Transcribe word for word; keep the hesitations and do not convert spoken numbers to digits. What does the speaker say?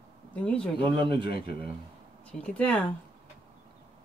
Then you drink it. Well, let me drink it then. Drink it down.